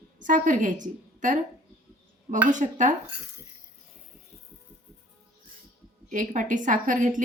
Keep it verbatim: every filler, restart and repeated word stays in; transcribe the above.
साखर घ्यायची. तर बघू शकता, एक वाटी साखर घेतली.